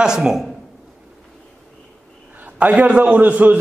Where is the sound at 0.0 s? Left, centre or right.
Centre.